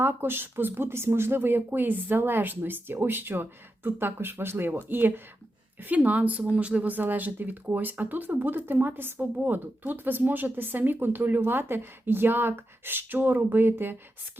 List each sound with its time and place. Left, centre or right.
0.0 s speech: right